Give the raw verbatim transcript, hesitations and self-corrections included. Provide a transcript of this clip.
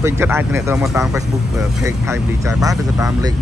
ពេញចិត្តអាចទំនាក់ទំនងមកតាម Facebook Page ផៃលីចាយបានឬក៏តាមលេខ។